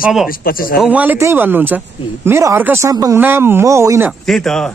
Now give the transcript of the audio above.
अब उहाँले त्यही भन्नुहुन्छ, मेरो हर्क साम्पाङ नाम म होइन। त्यही त।